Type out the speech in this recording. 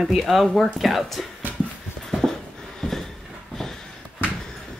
Be a workout.